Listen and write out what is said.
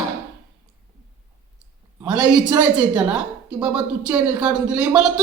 मला विचारायचंय त्याला की बाबा, तू चॅनल काढून दिलं हे मला.